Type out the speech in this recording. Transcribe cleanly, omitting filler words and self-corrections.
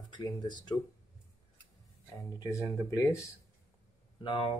Clean this too, and it is in the place. Now.